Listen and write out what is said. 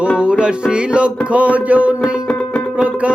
84 লক্ষ যোনি।